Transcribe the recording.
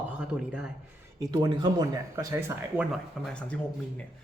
เข้ากับตัวนี้ได้ อีกตัวหนึ่งข้างบนเนี่ยก็ใช้สายอ้วนหน่อยประมาณ 36 มิลเนี่ย